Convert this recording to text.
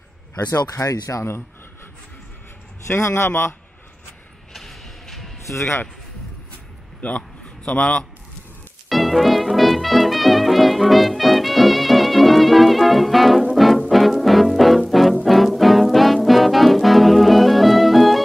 还是要开一下呢？先看看吧，试试看。这样，上班了。